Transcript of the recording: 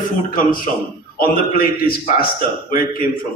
Food comes from. On the plate is pasta, where it came from.